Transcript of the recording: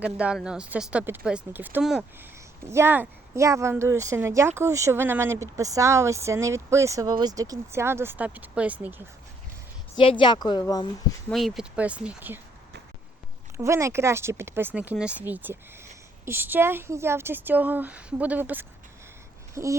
Легендарного, це 100 підписників. Тому я вам дуже сильно дякую, що ви на мене підписалися, не відписувались до кінця до 100 підписників. Я дякую вам, мої підписники. Ви найкращі підписники на світі. І ще я в честь цього буду випускати. І